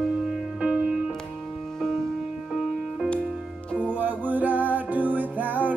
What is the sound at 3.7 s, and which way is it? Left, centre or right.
Music, right.